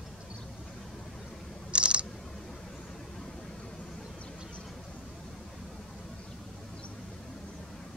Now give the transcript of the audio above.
(no speech)